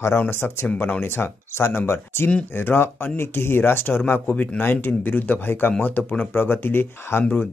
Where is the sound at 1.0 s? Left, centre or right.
Left.